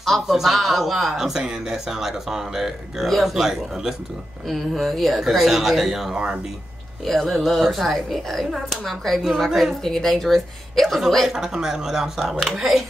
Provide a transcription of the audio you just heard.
Off of vibe. I'm saying that sound like a song that girls like listen to. Mm-hmm. Yeah, crazy. It sound like a young R&B. Yeah, a little love type. Yeah, you know what I'm talking about? I'm crazy and my crazy can get dangerous. It was lit. Trying to come at them down sideways. Right?